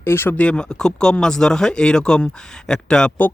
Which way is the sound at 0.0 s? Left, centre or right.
Left.